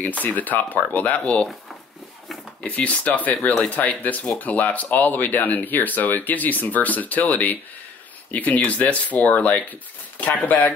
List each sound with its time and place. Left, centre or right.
0.0 s speech: left
2.6 s speech: left